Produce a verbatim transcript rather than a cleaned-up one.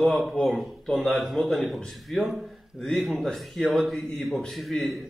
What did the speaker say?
Από τον αριθμό των υποψηφίων δείχνουν τα στοιχεία ότι οι υποψήφοι.